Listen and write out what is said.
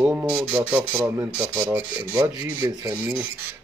ده طفرة من طفرات البادجي بنسميه.